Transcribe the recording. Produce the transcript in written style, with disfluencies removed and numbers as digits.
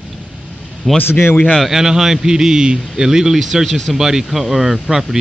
Once again, we have Anaheim PD illegally searching somebody's car or property.